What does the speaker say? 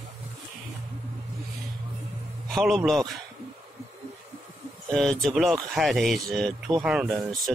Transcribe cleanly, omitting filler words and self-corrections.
Hollow block. The block height is 230.